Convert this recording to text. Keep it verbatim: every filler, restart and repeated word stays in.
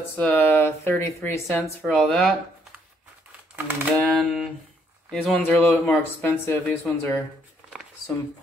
That's uh, thirty-three cents for all that. And then these ones are a little bit more expensive. These ones are some